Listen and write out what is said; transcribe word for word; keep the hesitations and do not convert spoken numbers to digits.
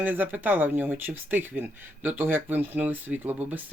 Не запитала в нього, чи встиг він до того, як вимкнули світло, бо без